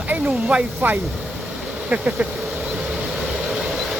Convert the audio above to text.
ไอ้หนุ่มไวไฟ